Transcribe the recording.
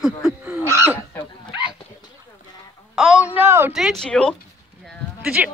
Oh no, did you? Yeah. Did you?